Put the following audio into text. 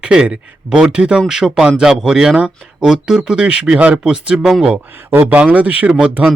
বর্ধিত অংশ পাঞ্জাব, হরিয়ানা, উত্তরপ্রদেশ, বিহার, পশ্চিমবঙ্গ ও বাংলাদেশের মধ্যাঞ্চলে।